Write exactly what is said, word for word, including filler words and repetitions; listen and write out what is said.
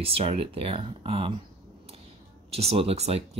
Started it there. Um, just so it looks like, you